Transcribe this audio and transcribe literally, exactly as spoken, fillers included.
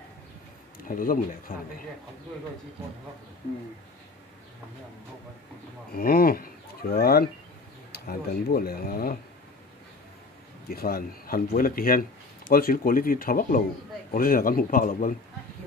Hei zawm leh khan. Um chuan han kan buh leh anga tikhan han buai la ti hian oil seal quality tha vak lo, original kan hmuh phak lo pawn.